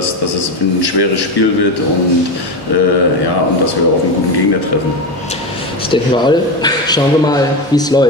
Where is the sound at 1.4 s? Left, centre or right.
Left.